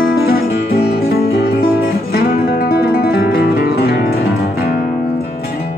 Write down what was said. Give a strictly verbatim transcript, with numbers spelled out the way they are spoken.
(no speech)